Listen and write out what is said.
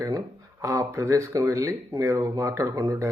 ఆ ప్రదేశం వెళ్ళి మీరు మాట్లాడుకోండి.